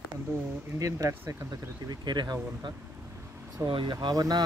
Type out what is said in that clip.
ಒಂದು Indian rat snake ಅಂತ ಕರಿತೀವಿ, ಕೇರೆ ಹಾವು ಅಂತ. ಸೊ ಈ ಹಾವನ್ನು.